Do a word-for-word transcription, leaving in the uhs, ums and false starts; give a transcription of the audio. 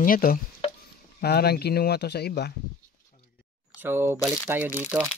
Niya to. Parang kinuha to sa iba. So, balik tayo dito.